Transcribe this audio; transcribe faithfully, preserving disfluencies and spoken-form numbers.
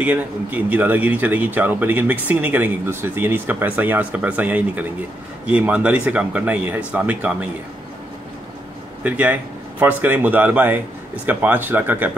ठीक है ना, उनकी इनकी दादागिरी चलेगी चारों पर, लेकिन मिक्सिंग नहीं करेंगे एक दूसरे से, यानी इसका पैसा यहाँ इसका पैसा यहाँ ही नहीं करेंगे। ये ईमानदारी से काम करना ही है, इस्लामिक काम है ये। फिर क्या है, फ़र्ज़ करें मुदारबा है, इसका पाँच लाख का कैपिटल।